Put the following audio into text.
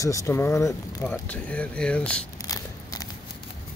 System on it, but it is.